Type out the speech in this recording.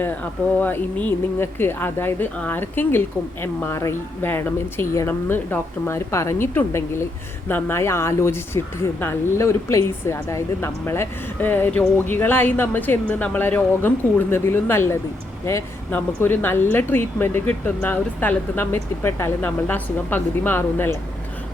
അപ്പോൾ ഇനി നിങ്ങൾക്ക്, അതായത് ആർക്കെങ്കിലും MRI വേണം ചെയ്യണം എന്ന് ഡോക്ടർമാർ പറഞ്ഞിട്ടുണ്ടെങ്കിൽ നന്നായി ആലോചിച്ചിട്ട് നല്ലൊരു പ്ലേസ്, അതായത് നമ്മളെ രോഗികളായി നമ്മൾ ചെന്ന് നമ്മളെ രോഗം കൂടുന്നതിലും നല്ലത് നമുക്കൊരു നല്ല ട്രീറ്റ്മെൻറ്റ് കിട്ടുന്ന ഒരു സ്ഥലത്ത് നമ്മൾ എത്തിപ്പെട്ടാൽ നമ്മളുടെ അസുഖം പകുതി മാറുമെന്നല്ലേ.